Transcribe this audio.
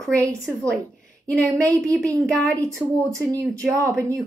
Creatively. You know, maybe you're being guided towards a new job, a new